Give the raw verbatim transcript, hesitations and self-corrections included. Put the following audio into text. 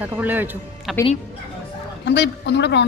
അതൊക്കെ ഫുള്ള് കഴിച്ചു. അപ്പം ഇനി നമുക്ക് ഒന്നുകൂടെ പ്രോൺ.